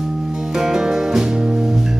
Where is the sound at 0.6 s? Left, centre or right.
Centre.